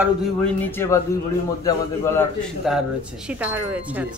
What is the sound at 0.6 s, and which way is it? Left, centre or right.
A man's voice, centre.